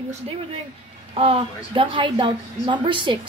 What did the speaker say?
Today we're doing Gang Hideout number 6.